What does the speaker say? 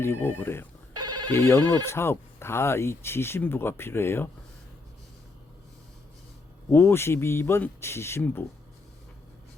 그래요. 영업 사업 다 이 지신부가 필요해요. 52번 지신부.